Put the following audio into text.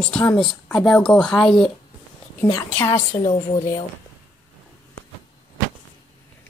Thomas. I better go hide it in that castle over there.